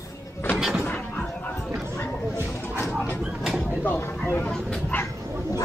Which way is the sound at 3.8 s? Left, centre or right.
Left.